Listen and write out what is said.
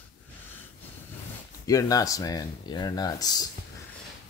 You're nuts, man. You're nuts.